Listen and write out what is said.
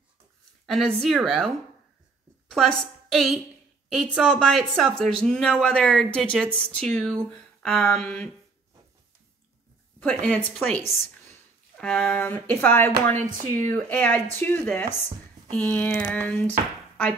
and a 0 plus 8. 8's all by itself. There's no other digits to put in its place. If I wanted to add to this and I